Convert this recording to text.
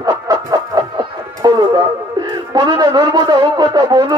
বলো না, বলো না নর্মদা, ও কথা বলো।